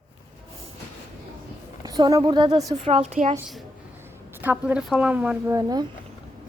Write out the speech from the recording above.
Sonra burada da 0-6 yaş kitapları falan var böyle.